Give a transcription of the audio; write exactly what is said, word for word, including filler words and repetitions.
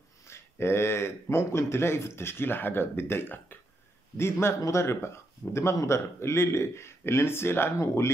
آه، ممكن تلاقي في التشكيلة حاجة بتضايقك. دي دماغ مدرب بقى، دماغ مدرب اللي اللي, اللي نتسأل عنه واللي.